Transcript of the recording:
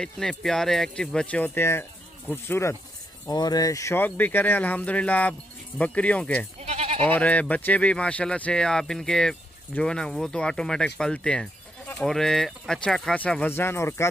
इतने प्यारे एक्टिव बच्चे होते हैं, खूबसूरत, और शौक़ भी करें अल्हम्दुलिल्लाह आप बकरियों के, और बच्चे भी माशाल्लाह से आप इनके जो है ना वो तो ऑटोमेटिक पलते हैं, और अच्छा खासा वज़न और कद।